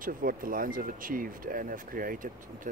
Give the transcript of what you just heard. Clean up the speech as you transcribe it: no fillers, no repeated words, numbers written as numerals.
Of what the Lions have achieved and have created in